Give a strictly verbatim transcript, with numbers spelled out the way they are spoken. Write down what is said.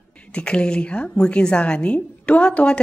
ဒီကလေးလေးဟာမွေးကင်းစားကနေတွားသွား။